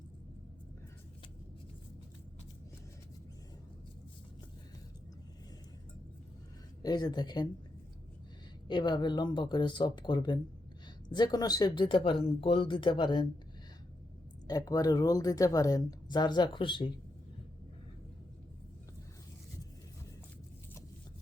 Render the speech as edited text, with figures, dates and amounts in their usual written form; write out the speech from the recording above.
এই যে দেখেন, এভাবে লম্বা করে চপ করবেন। যে কোনো শেপ দিতে পারেন, গোল দিতে পারেন, একবারে রোল দিতে পারেন, যার যা খুশি।